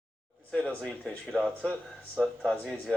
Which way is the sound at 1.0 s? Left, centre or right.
Centre.